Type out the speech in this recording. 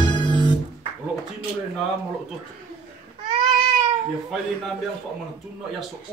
O lou tino lenā ma lou toto. Ia fai lenā mea ma faamanatuga i aso.